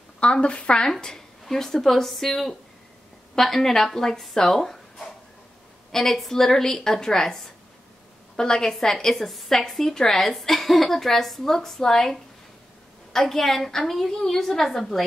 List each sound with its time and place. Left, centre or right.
0.2 s a woman's voice: left
0.8 s a woman's voice: centre
8.7 s a woman's voice: centre